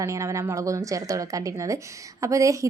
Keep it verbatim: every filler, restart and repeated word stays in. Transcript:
ഞാൻ അവൻ ആ മുളകൊന്നും ചേർത്ത് കൊടുക്കാണ്ടിരുന്നത്. അപ്പോൾ ഇതേ.